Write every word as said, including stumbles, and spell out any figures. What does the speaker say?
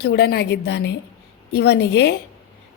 ಕಿವುಡನಾಗಿದ್ದಾನೆ. ಇವನಿಗೆ.